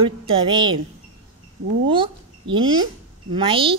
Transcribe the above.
கொழுத்தவே. உ இன் my.